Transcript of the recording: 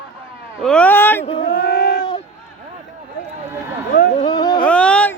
ওই। ওই।